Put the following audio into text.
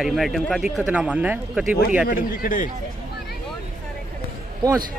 Madam का दिक्कत ना मानना है, कति बढ़िया मैडम जी खड़े। पहुंच।